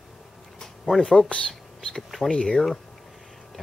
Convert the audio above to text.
Morning, folks. Skip 20 here.